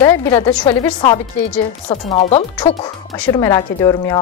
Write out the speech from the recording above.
Bir adet şöyle bir sabitleyici satın aldım. Çok aşırı merak ediyorum ya.